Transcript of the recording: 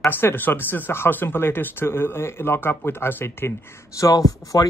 That's it. So this is how simple it is to lock up with iOS 18. So for